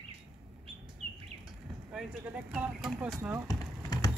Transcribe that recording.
Going to the next compost now.